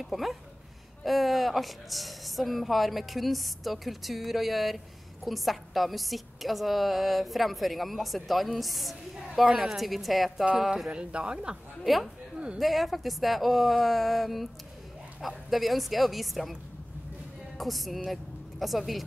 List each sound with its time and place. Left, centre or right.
0.0 s speech: centre
10.9 s speech: right
11.8 s speech: centre
17.6 s a woman's voice: centre